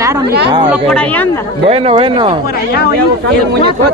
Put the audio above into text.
Ah, okay. Por ahí anda. Bueno, bueno. Por allá, oí. El muñeco.